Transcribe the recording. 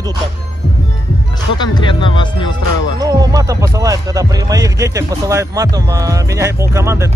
Ведут так. Что конкретно вас не устроило? Ну, матом посылают, когда при моих детях посылают матом, а меня и полкоманды.